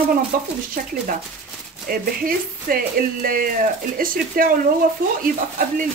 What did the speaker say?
بنضفه بالشكل ده بحيث القشر بتاعه اللي هو فوق يبقى في قبل.